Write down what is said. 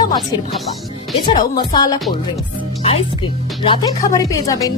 মাছের ভাপা, এছাড়াও মশালা cold drinks, ice cream. রাতের খাবারে পেয়ে যাবেন।